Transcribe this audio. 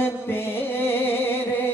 तेरे।